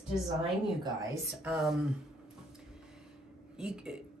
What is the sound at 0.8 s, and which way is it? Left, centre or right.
Speech, centre.